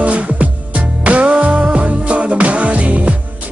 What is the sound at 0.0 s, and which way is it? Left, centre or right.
Music, right.